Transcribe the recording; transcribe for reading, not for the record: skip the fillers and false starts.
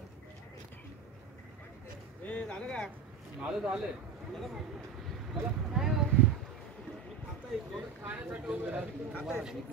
माझं झालंय.